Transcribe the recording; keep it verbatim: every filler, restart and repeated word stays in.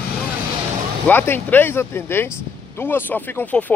Lá tem três atendentes, duas só ficam fofocando.